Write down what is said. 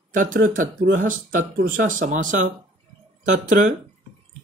तत्र तत्पुरुषः समासः, तत्र।